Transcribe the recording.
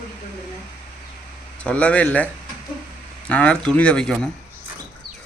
சொல்லவே இல்லை. நான் வேறு துணி துவைக்கணும்.